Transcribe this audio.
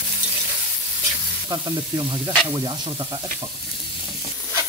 نقلب فيهم هكذا حوالي 10 دقائق فقط.